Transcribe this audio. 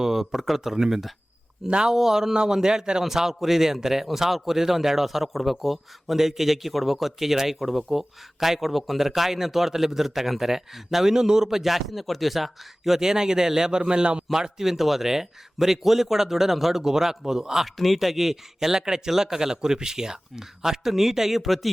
ಪಡ್ಕೊಳ್ತಾರೆ ನಿಮ್ಮಿಂದ? ನಾವು ಅವ್ರನ್ನ ಒಂದು ಹೇಳ್ತಾರೆ, 1,000 ಕುರಿ ಇದೆ ಅಂತಾರೆ. 1,000 ಕುರಿ ಇದ್ರೆ ಒಂದು 2,500 ಕೊಡಬೇಕು, ಒಂದು 5 ಕೆಜಿ ಅಕ್ಕಿ ಕೊಡಬೇಕು, 10 ಕೆಜಿ ರಾಗಿ ಕೊಡಬೇಕು, ಕಾಯಿ ಕೊಡಬೇಕು ಅಂದರೆ ಕಾಯಿನ ತೋಟದಲ್ಲಿ ಬಿದ್ದಿರ್ ತಗೊಂತಾರೆ. ನಾವು ಇನ್ನೂ 100 ರೂಪಾಯಿ ಜಾಸ್ತಿನೇ ಕೊಡ್ತೀವಿ ಸರ್. ಇವತ್ತು ಏನಾಗಿದೆ, ಲೇಬರ್ ಮೇಲೆ ನಾವು ಮಾಡಿಸ್ತೀವಿ ಅಂತ ಹೋದರೆ ಬರೀ ಕೂಲಿ ಕೊಡೋ ದುಡ್ಡು ನಮ್ಮ ದೊಡ್ಡ ಗೊಬ್ಬರ ಹಾಕ್ಬೋದು. ಅಷ್ಟು ನೀಟಾಗಿ ಎಲ್ಲ ಕಡೆ ಚೆಲ್ಲಕ್ಕಾಗಲ್ಲ ಕುರಿ ಪಿಶ್ಗೆಯ. ಅಷ್ಟು ನೀಟಾಗಿ ಪ್ರತಿ.